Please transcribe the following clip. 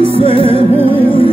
Se.